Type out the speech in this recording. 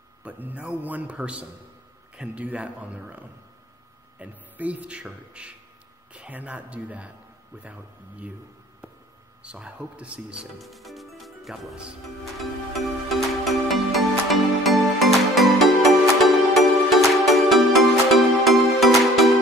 But no one person can do that on their own. And Faith Church cannot do that without you. So I hope to see you soon. God bless.